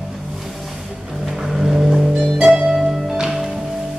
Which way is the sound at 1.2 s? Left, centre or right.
Centre.